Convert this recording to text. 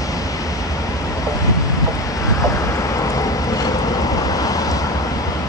(no speech)